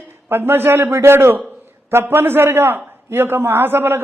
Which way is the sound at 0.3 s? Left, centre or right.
Right.